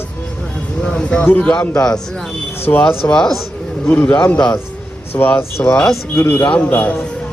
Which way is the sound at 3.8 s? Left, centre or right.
Left.